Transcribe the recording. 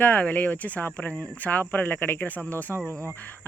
விளைய வச்சு சாப்பிட்றதுல கிடைக்கிற சந்தோஷம்.